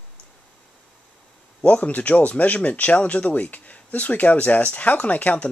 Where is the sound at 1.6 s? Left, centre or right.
Left.